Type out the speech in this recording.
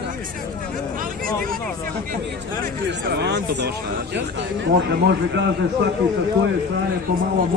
Anto došla, znači. Može, može, gazde, svaki sa svoje strane pomalo.